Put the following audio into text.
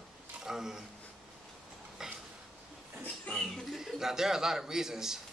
Now there are a lot of reasons.